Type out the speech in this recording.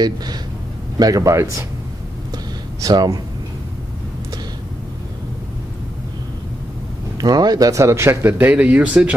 Megabytes. So, all right, that's how to check the data usage.